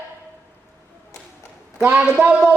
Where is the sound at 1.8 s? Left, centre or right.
Right.